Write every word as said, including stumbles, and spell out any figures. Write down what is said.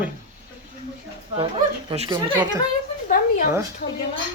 Başka mutfakta. Egemen yok muydu? Ben mi yanlış tanıyorum?